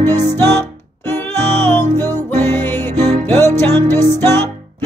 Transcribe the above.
To stop along the way. No time to stop.